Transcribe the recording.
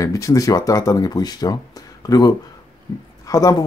미친 듯이 왔다 갔다 하는 게 보이시죠? 그리고 하단 부분.